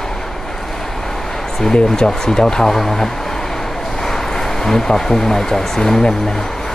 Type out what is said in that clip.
สีเดิมจอกสีเทาๆนะครับ อันนี้ปรับปรุงใหม่จากสีน้ำเงินนะครับ